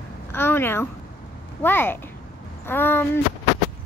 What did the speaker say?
Oh no. What?